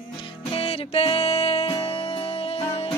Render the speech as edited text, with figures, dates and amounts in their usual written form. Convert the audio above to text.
Hey to bed.